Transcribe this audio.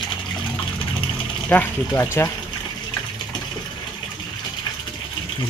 Dah gitu aja.